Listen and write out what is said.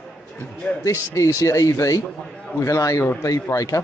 This is your EV with an A or a B breaker.